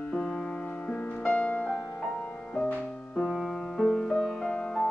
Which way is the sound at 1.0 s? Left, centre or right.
Left.